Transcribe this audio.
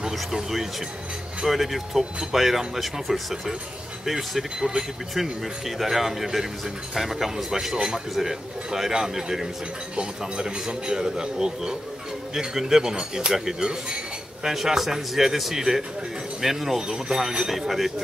Buluşturduğu için böyle bir toplu bayramlaşma fırsatı ve üstelik buradaki bütün mülki idare amirlerimizin, kaymakamımız başta olmak üzere daire amirlerimizin, komutanlarımızın bir arada olduğu bir günde bunu idrak ediyoruz. Ben şahsen ziyadesiyle memnun olduğumu daha önce de ifade ettim.